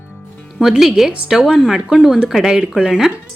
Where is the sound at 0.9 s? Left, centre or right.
Centre.